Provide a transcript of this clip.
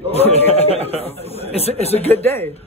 It's a good day.